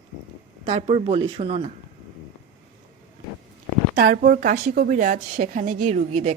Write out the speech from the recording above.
তারপর বলি, শোনো না। তারপর কাশী কবিরাজ সেখানে গিয়ে রুগী।